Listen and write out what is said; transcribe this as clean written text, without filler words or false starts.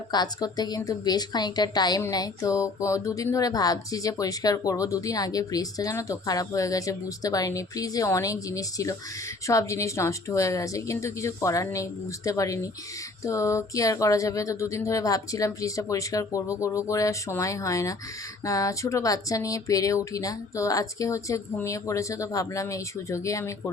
কাজ করতে কিন্তু বেশ খানিকটা টাইম নেয়। তো দুদিন ধরে ভাবছি যে পরিষ্কার করব। দুদিন আগে ফ্রিজটা জানো তো খারাপ হয়ে গেছে, বুঝতে পারিনি। ফ্রিজে অনেক জিনিস ছিল, সব জিনিস নষ্ট হয়ে গেছে, কিন্তু কিছু করার নেই, বুঝতে পারিনি। তো কী আর করা যাবে। তো দুদিন ধরে ভাবছিলাম ফ্রিজটা পরিষ্কার করব করব করে আর সময় হয় না, ছোটো বাচ্চা নিয়ে পেরে উঠি না। তো আজকে হচ্ছে ঘুমিয়ে পড়েছে, তো ভাবলাম এই সুযোগে আমি করে।